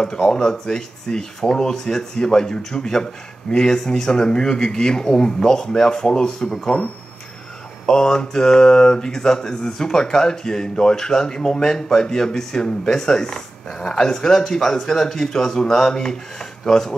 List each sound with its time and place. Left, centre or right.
0.0 s speech: centre
6.7 s speech: left
7.8 s speech: centre